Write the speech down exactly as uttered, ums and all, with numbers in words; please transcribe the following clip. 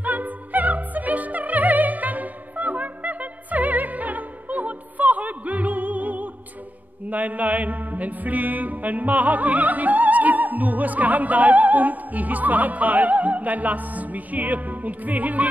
Ans Herz mich drücken, voll Entzücken und voll Glut. Nein, nein, entfliehen mag ich nicht, es gibt nur Skandal und ist fatal. Nein, lass mich hier und quäl mich.